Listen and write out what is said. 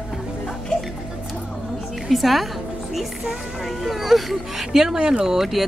Bisa? Bisa. Dia lumayan loh, dia.